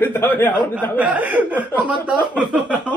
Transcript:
ダメや、俺ダメや。ハマった。